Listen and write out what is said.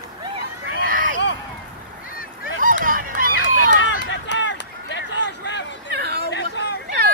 That's ours! That's ours! That's ours, ref! No! That's ours!